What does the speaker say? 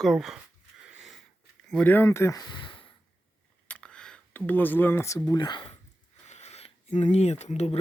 варіанти. То була зелена цибуля. І на ній я там добре.